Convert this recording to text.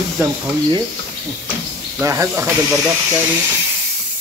جدا قوية. لاحظ اخذ البرداق الثاني.